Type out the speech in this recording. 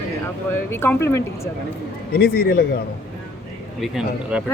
അപ്പോൾ we complement each other. ഇനി സീരിയലൊക്കെ കാണും? We can rapid.